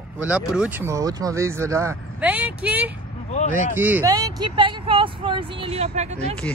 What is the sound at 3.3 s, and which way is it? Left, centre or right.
Speech, left.